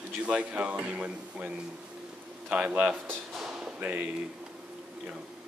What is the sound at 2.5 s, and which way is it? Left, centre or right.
Speech, centre.